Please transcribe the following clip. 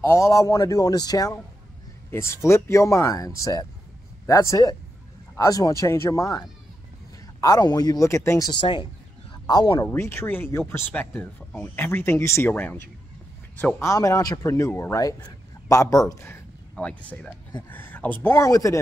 All I want to do on this channel is flip your mindset. That's it. I just want to change your mind. I don't want you to look at things the same. I want to recreate your perspective on everything you see around you. So I'm an entrepreneur, right? By birth. I like to say that. I was born with it.